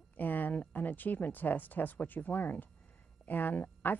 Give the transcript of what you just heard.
And an achievement test tests what you've learned. And I